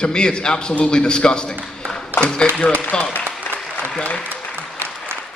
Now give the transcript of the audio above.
To me, it's absolutely disgusting. You're a thug, okay?